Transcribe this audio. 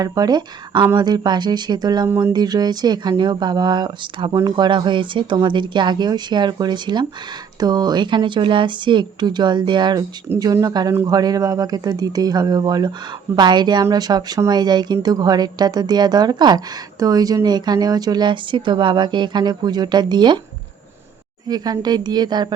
তারপরে আমাদের পাশে শেতলা মন্দির রয়েছে, এখানেও বাবা স্থাপন করা হয়েছে, তোমাদেরকে আগেও শেয়ার করেছিলাম। তো এখানে চলে আসছি একটু জল দেওয়ার জন্য, কারণ ঘরের বাবাকে তো দিতেই হবে বলো। বাইরে আমরা সব সময় যাই, কিন্তু ঘরেরটা তো দেওয়া দরকার। তো ওই জন্য এখানেও চলে আসছি। তো বাবাকে এখানে পুজোটা দিয়ে এখানটায় দিয়ে তারপর।